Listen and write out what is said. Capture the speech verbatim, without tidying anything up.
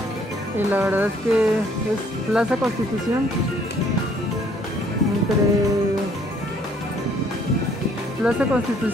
Y la verdad es que es Plaza Constitución. Entre Plaza Constitución.